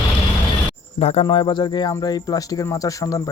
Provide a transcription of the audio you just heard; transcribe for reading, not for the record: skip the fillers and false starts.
ঢাকা নয়াবাজার গিয়ে আমরা এই প্লাস্টিকের মাচার সন্ধান পাই।